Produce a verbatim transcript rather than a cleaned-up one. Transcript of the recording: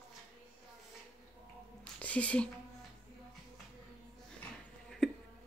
Sì, sì.